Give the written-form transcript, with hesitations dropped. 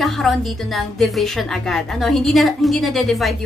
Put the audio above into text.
Nagkakaroon dito ng division agad. Ano, hindi na de-divide.